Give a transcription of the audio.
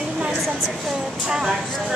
99 cents per pound. So.